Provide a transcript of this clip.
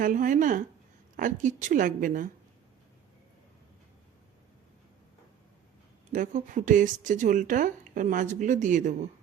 ঝাল হয় না, আর কিচ্ছু লাগবে না। দেখো ফুটে এসছে ঝোলটা, এবার মাছগুলো দিয়ে দেবো।